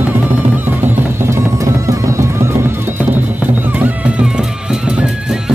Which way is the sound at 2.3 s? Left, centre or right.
Right.